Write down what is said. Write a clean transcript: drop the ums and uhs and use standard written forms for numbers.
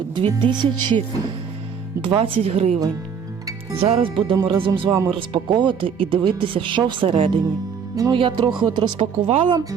2020 гривень. Зараз будемо разом з вами розпаковувати і дивитися, що всередині. Ну, я трохи от розпакувала.